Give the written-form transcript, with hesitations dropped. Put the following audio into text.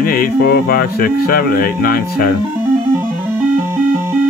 Need 4, 5, 6, 7, 8, 9, 10.